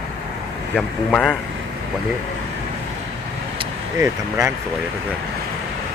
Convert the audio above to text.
ยำปูม้า วันนี้ เอ๊ะทำร้านสวยอะเพื่อนๆ